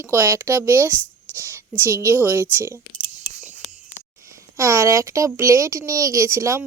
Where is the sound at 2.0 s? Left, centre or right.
Right.